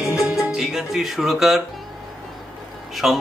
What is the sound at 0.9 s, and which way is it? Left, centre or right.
Music, centre.